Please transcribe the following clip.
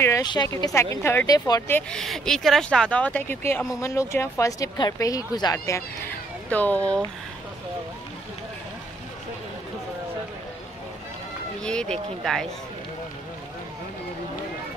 Rush है क्योंकि second third day fourth day Eid का रश ज़्यादा होता है, क्योंकि अमूमन लोग जो है फर्स्ट डे घर पे ही गुजारते हैं। तो ये देखें गाइस।